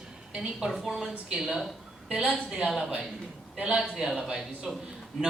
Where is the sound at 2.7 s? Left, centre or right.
Centre.